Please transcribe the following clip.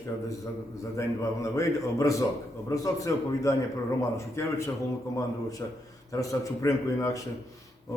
Десь за день-два вона вийде. "Образок". "Образок" — це оповідання про Романа Шухевича, головнокомандувача, Тараса Чупринку інакше.